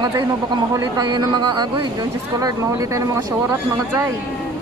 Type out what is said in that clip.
Mga Jay, no, baka mahuli tayo ng mga agoy. Diyos ko Lord, mahuli tayo ng mga syorat, mga Jay.